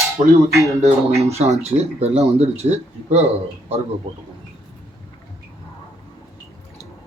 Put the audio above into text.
புளி ஊற்றி 2-3 நிமிஷம் ஆச்சு. இப்போ எல்லாம் வந்துடுச்சு. இப்போ பருப்பை போட்டுக்கணும்.